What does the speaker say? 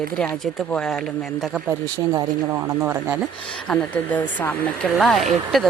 ഏത് രാജ്യത്ത് പോയാലും എന്തൊക്കെ പരീക്ഷയും കാര്യങ്ങളും ആണെന്ന് പറഞ്ഞാൽ അന്നത്തെ ദിവസം അമ്മയ്ക്കുള്ള 8.